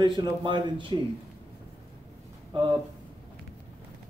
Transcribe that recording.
Of myelin sheath.